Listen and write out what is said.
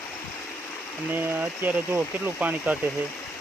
અને અત્યારે જુઓ કેટલું પાણી કાઢે છે.